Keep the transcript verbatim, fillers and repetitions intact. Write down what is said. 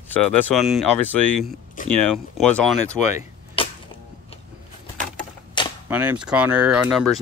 So this one obviously, you know, was on its way. My name's Connor. Our number's